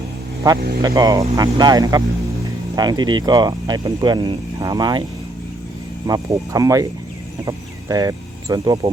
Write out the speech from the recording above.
พัดแล้วก็หักได้นะครับ ทางที่ดีก็ให้เพื่อนๆหาไม้ มาผูกค้ำไว้นะครับ แต่ส่วนตัวผม